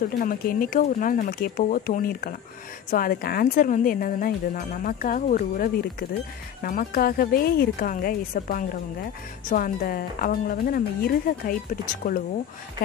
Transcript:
சொல்லிட்டு நமக்கு என்றைக்கோ ஒரு நாள் நமக்கு எப்போவோ தோணியிருக்கலாம். ஸோ அதுக்கு ஆன்சர் வந்து என்னதுன்னா இதுதான், நமக்காக ஒரு உறவு இருக்குது, நமக்காகவே இருக்காங்க ஏசப்பாங்கிறவங்க. ஸோ அந்த அவங்கள வந்து நம்ம இறுக கைப்பிடிச்சு கொள்ளுவோம்.